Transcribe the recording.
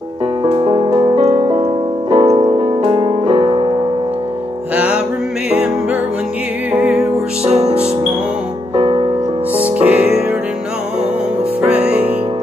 I remember when you were so small, scared and all afraid.